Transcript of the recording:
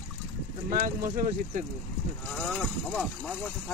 মাঘ মাসে শীত থাকবো। মামা, মাঘ মাসে।